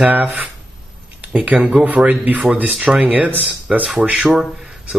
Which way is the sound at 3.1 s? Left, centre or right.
Right.